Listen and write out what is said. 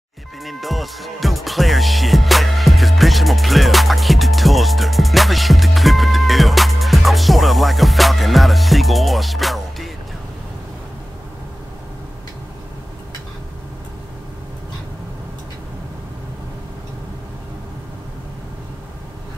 Dipping in Dawson. Do player shit. Cause bitch, I'm a player. I keep the toaster. Never shoot the clip at the air. I'm sorta like a falcon, not a seagull or a sparrow.